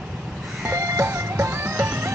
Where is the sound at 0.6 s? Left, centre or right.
Right.